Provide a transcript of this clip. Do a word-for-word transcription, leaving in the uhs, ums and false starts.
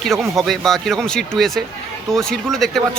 কীরকম হবে বা কীরকম সিট টু এসে। তো সিটগুলো দেখতে পাচ্ছ।